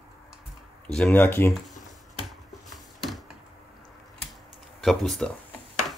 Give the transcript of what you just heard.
Ziemniaki. Kapusta.